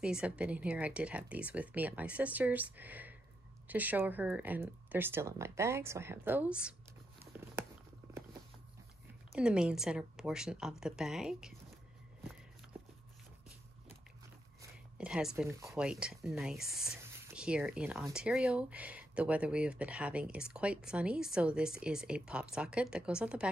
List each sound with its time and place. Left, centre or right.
0.0 s speech: centre
9.3 s speech: centre
14.6 s speech: centre